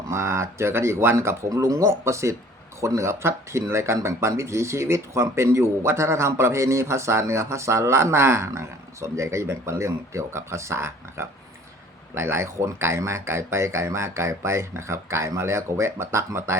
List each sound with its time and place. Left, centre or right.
0.1 s speech: right